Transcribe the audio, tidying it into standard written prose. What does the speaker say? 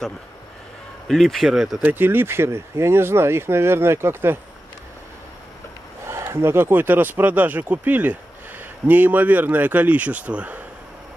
Там липхер этот. Эти липхеры, я не знаю, их, наверное, как-то на какой-то распродаже купили неимоверное количество.